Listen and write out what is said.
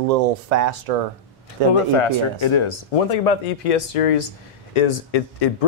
A little faster than the EPS. Faster. It is. One thing about the EPS series is it.